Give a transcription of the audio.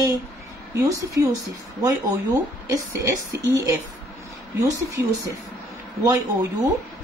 يوسف يوسف، Youssef. يوسف يوسف، You.